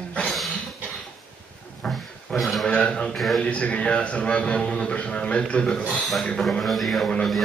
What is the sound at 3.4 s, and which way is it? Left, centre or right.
A man's voice, centre.